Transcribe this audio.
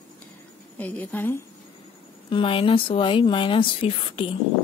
এই যে এখানে minus Y minus 50।